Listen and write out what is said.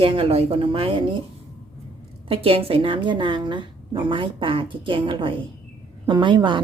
กงอร่อยกว่าหน่อไม้อันนี้ ถ้าแกงใส่น้ำยะนางนะหน่อไม้ป่าจะแกงอร่อย หน่อไม้หวาน